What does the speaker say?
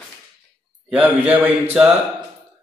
या विजयाबाईंच्या.